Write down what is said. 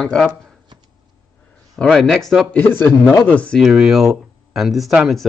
Up. All right, next up is another cereal, and this time it's